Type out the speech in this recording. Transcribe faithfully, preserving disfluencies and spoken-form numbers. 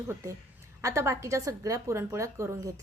होते. आता बाकीच्या सगळ्या पुरणपोळ्या करून घेतल्या.